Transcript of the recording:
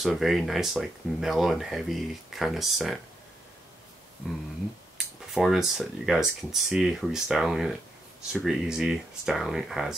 It's a very nice, like mellow and heavy kind of scent. Performance that you guys can see, restyling it, super easy styling. It has